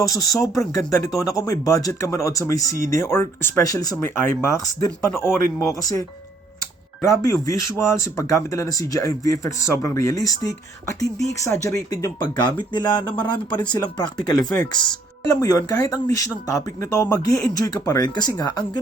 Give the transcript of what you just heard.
So sobrang ganda nito na kung may budget ka manood sa may sine or especially sa may IMAX, then panoorin mo kasi grabe yung visuals, yung paggamit nila ng CGI VFX sobrang realistic at hindi exaggerated yung paggamit nila na marami pa rin silang practical effects. Alam mo yon, kahit ang niche ng topic nito, mag enjoy ka pa rin kasi nga ang